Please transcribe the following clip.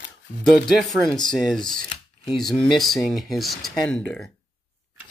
The difference is he's missing his tender.